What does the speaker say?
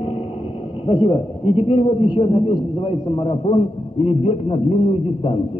Спасибо. И теперь вот еще одна песня, называется «Марафон» или «Бег на длинную дистанцию».